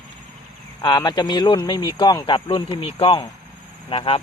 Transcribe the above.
มันจะมีรุ่นไม่มีกล้องกับรุ่นที่มีกล้อง นะครับ